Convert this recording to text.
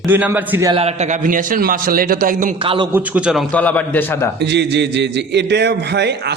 2 number serial আর একটা গাভী নিয়ে আসেন, মাশাআল্লাহ, এটা তো একদম কালো কুচকুচে রং, তলাবাট দিয়ে সাদা। জি জি জি জি, এটা ভাই।